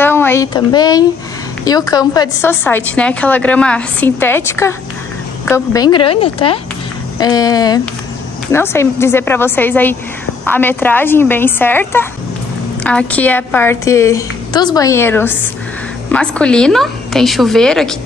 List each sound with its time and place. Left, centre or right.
0.0 s a woman's voice: centre